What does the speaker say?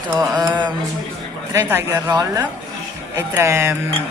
Tre tiger roll e tre.